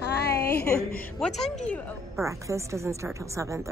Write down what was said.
Hi. What time do you open? Breakfast doesn't start till 7:30.